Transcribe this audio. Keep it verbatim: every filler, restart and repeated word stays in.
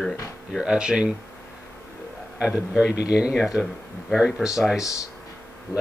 You're, you're etching at the very beginning. You have to have very precise.